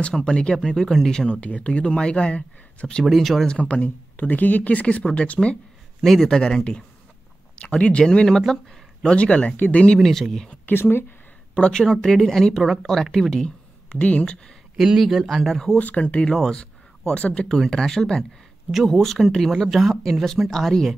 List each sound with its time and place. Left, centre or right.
0.1 s speech: centre
0.6 s speech: centre
1.3 s speech: left
3.0 s a woman's voice: centre
3.4 s speech: left
5.9 s speech: centre
9.1 s speech: left
9.9 s a woman's voice: centre
10.7 s speech: left
11.5 s speech: centre
15.0 s a woman's voice: centre
15.8 s speech: left
16.3 s speech: centre
17.5 s a woman's voice: centre